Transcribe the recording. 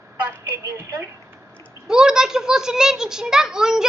Bahsediyorsun? Buradaki fosillerin içinden oyuncak.